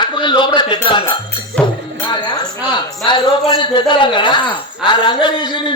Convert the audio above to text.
కాకపోతే లోపల పెద్ద లంగా. నా లోపలి పెద్ద రంగనా? ఆ రంగ తీసి నీ.